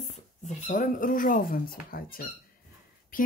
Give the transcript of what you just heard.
Z wzorem różowym, słuchajcie.